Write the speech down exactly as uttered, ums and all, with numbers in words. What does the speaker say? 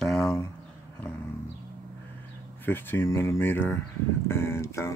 Down, um, fifteen millimeter and down.